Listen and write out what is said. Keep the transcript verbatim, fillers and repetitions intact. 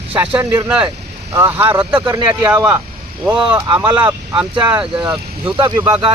शासन निर्णय अ, हा रद्द करण्यात यावा व आम्हाला आमच्या अ, हिवताप विभागात.